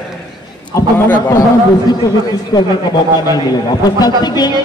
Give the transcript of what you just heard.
आपको मनपसंद रिसीव करके किक करने का मौका नहीं मिलेगा। आपको चलती गेंद।